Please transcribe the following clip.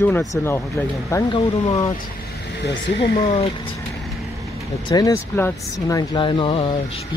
Hat es dann auch gleich einen Bankautomat, der Supermarkt, der Tennisplatz und ein kleiner Spiel.